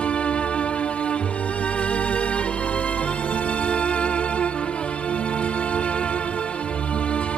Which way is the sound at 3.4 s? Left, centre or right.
Left.